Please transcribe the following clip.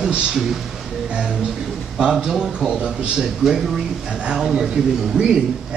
Street, and Bob Dylan called up and said, Gregory and Alan are giving a reading.